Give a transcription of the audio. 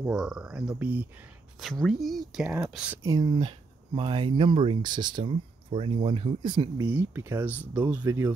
And there'll be 3 gaps in my numbering system for anyone who isn't me, because those videos